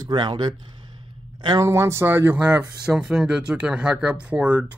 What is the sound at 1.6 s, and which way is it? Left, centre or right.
Speech, right.